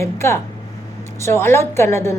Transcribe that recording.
Ka. So, allowed ka na dun.